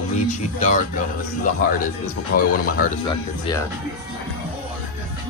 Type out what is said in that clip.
Meechy Darko. This is the hardest. This is probably one of my hardest records yet.